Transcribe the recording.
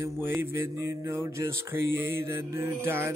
waving, you know, just create a new dynasty.